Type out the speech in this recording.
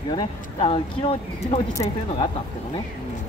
よね。昨日実際にそういうのがあったんですけどね。